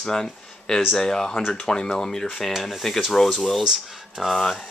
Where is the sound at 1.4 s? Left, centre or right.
Centre.